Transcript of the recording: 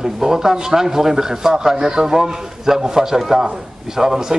לקבור אותם, שניים קבורים בחיפה, חיים אפלבום, זה הגופה שהייתה נשארה במשאית.